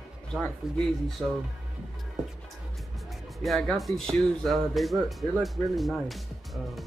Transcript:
Aren't Fugazi. So yeah, I got these shoes. They look really nice.